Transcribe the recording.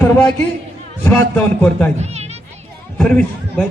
ಪರವಾಗಿ ಸ್ವಾಗತವನ್ನು ಕೋರ್ತಾ ಇದ್ದೀವಿ. ಸರ್ವಿಸ್.